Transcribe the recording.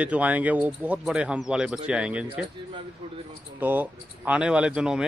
जो आएंगे वो बहुत बड़े हम्प वाले बच्चे आएंगे इनके। तो आने वाले दिनों में।